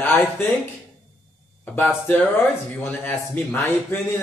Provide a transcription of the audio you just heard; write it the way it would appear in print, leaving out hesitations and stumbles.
I think about steroids, if you want to ask me my opinion.